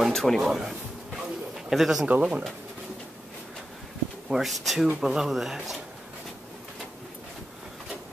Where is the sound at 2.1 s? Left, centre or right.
Right.